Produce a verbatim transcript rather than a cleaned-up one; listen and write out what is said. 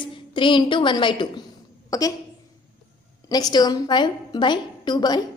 Three into one by two. Okay, next five by two by.